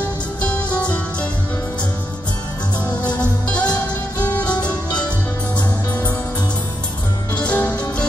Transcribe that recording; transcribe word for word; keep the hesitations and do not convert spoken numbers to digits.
(no speech)